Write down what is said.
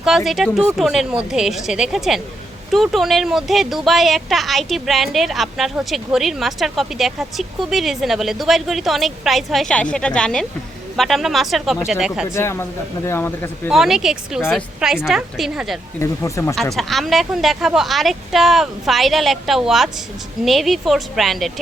Because এটা two টোনের মধ্যে এসছে, দেখেছেন? টু টোনের মধ্যে দুবাই একটা IT ব্র্যান্ডের আপনার হচ্ছে ঘড়ির মাস্টার কপি দেখাচ্ছি, খুবই রিজনেবল। দুবাইয়ের ঘড়ি তো অনেক প্রাইস হয় সেটা জানেন, বাট আমরা মাস্টার কপিটা দেখাচ্ছি। আমাদের কাছে পেয়ে অনেক এক্সক্লুসিভ। প্রাইসটা 3000। নেভি ফোর্সের মাস্টার। আচ্ছা, আমরা এখন দেখাবো আরেকটা ভাইরাল একটা watch, navy force ব্র্যান্ডের।